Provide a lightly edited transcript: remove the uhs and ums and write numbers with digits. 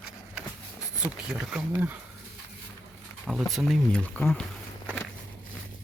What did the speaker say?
З цукерками. Але це не Мілка.